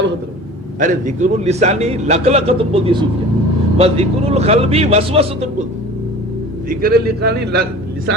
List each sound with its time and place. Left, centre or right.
0.8 s a man's voice: right
6.7 s a man's voice: right